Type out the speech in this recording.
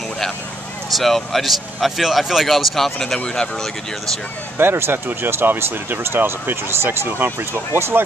Would happen. So I feel like I was confident that we would have a really good year this year. Batters have to adjust, obviously, to different styles of pitchers, Sexton, Humphreys, but what's it like